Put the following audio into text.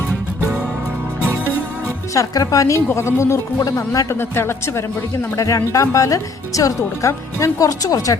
ശർക്കരപ്പാനിയും ഗോതമ്പ് നുറുക്കും കൂടെ നന്നായിട്ടൊന്ന് തിളച്ച് വരുമ്പോഴേക്കും നമ്മുടെ രണ്ടാം പാല് ചേർത്ത് കൊടുക്കാം. ഞാൻ കുറച്ച് കുറച്ചായിട്ട്.